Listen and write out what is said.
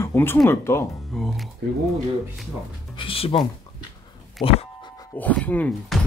엄청 넓다. 그리고 여기가 PC방. PC방. 와, 형님.